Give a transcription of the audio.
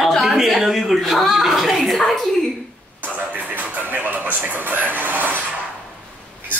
अभी भी ये लोग ही गुड लुकिंग। हाँ, एग्जैक्टली। सजा देते तो करने वाला बच निकलता है।